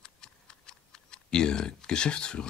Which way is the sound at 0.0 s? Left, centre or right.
Left.